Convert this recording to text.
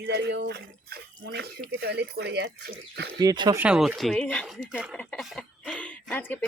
দাঁড়িয়েও মনের সুখে টয়লেট করে যাচ্ছে। পেট সবসময় ভর্তি। হয়ে যাচ্ছে। আজকে।